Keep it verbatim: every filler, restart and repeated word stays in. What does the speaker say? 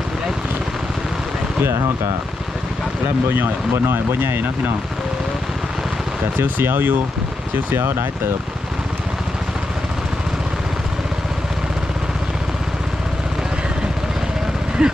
เพื่อเฮาก็ ลำบ่ย่อยบ่น้อยบ่ใหญ่เนาะพี่น้อง ก็เสียวๆอยู่เสียวๆได้เติบ